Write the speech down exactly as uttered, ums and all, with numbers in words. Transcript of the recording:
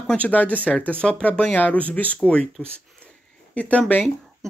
A quantidade certa, é só para banhar os biscoitos. E também um